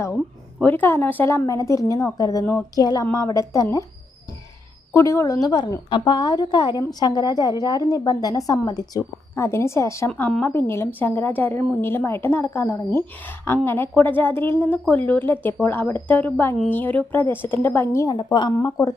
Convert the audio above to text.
ഒരു കാരണവശാലും അമ്മേനെ തിരിഞ്ഞു നോക്കരുത്, നോക്കിയാൽ അമ്മ അവിടെ തന്നെ കുടികൊള്ളുമെന്ന് പറഞ്ഞു. അപ്പോൾ ആ ഒരു കാര്യം ശങ്കരാചാര്യർ ആ ഒരു നിബന്ധന സമ്മതിച്ചു. അതിനുശേഷം അമ്മ പിന്നിലും ശങ്കരാചാര്യർ മുന്നിലുമായിട്ട് നടക്കാൻ തുടങ്ങി. അങ്ങനെ കുടജാദ്രിയിൽ നിന്ന് കൊല്ലൂരിലെത്തിയപ്പോൾ അവിടുത്തെ ഒരു ഭംഗി, ഒരു പ്രദേശത്തിന്റെ ഭംഗി കണ്ടപ്പോൾ അമ്മ കുറച്ച്